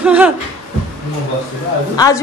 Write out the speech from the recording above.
आज।